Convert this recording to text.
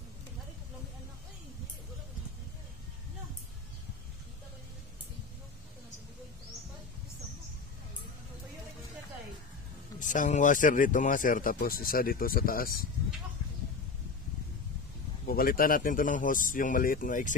Isang washer dito mga sir, tapos isa dito sa taas. Papalitan natin to ng hose, yung maliit na maiksi.